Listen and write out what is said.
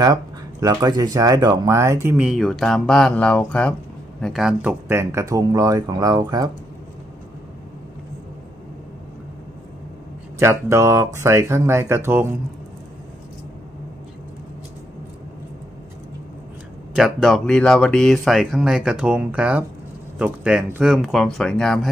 ครับเราก็จะใช้ดอกไม้ที่มีอยู่ตามบ้านเราครับในการตกแต่งกระทงลอยของเราครับ จัดดอกใส่ข้างในกระทง จัดดอกลีลาวดีใส่ข้างในกระทงครับตกแต่งเพิ่มความสวยงามให้